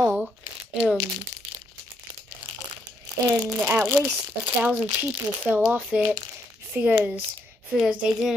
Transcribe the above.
And at least 1,000 people fell off it because they didn't.